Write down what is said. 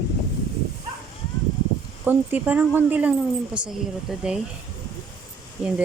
Konti, parang konti lang naman yung pasahero today. Yun.